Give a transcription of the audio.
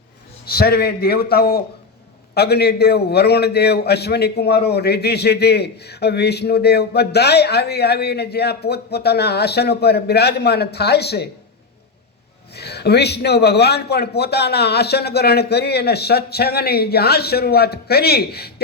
સર્વે દેવતાઓ, અગ્નિદેવ, વરુણદેવ, અશ્વિની કુમારો, રિધિ સિદ્ધિ, વિષ્ણુદેવ બધાય આવી આવીને જ્યાં પોતપોતાના આસન ઉપર બિરાજમાન થાય છે. વિષ્ણુ ભગવાન પણ પોતાના આસન ગ્રહણ કરી અને સત્સંગની જ્યાં શરૂઆત કરી.